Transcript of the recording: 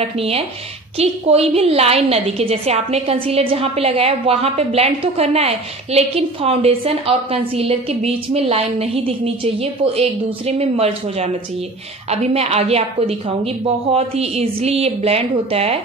रखनी है कि कोई भी लाइन ना दिखे। जैसे आपने कंसीलर जहाँ पे लगाया वहाँ पे ब्लेंड तो करना है, लेकिन फाउंडेशन और कंसीलर के बीच में लाइन नहीं दिखनी चाहिए, वो एक दूसरे में मर्ज हो जाना चाहिए। अभी मैं आगे आपको दिखाऊंगी, बहुत ही ईजिली ये ब्लेंड होता है।